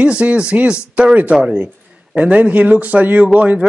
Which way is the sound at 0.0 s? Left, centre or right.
Centre.